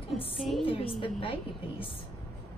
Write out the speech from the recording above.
You can see there's the babies.